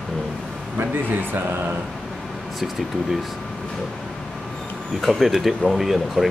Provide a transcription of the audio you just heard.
But this is 62 days. You calculate the date wrongly and correct.